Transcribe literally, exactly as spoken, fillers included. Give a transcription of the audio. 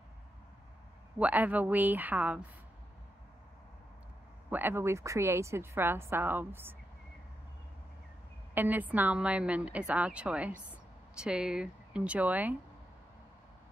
Whatever we have, whatever we've created for ourselves, in this now moment is our choice to enjoy.